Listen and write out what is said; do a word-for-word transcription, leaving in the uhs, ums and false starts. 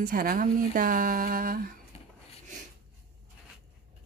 사랑합니다.